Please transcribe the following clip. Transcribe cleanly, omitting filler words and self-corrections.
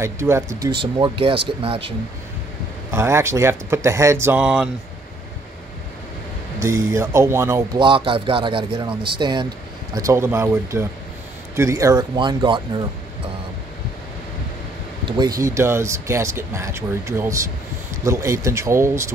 I do have to do some more gasket matching. I actually have to put the heads on the 010 block I've got. I got to get it on the stand. I told him I would do the Eric Weingartner, the way he does gasket match, where he drills little 1/8 inch holes to